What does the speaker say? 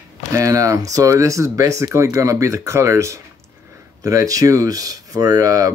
And so this is basically going to be the colors that I choose for